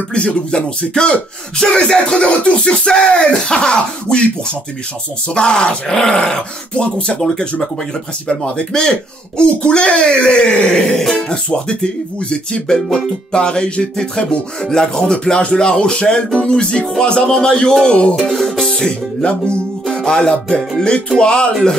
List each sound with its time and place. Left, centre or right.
0.1 s speech: left
5.3 s speech: left
8.3 s speech: left
10.9 s speech: centre
12.3 s speech: left
18.3 s music: centre
18.8 s music: left
20.1 s speech: centre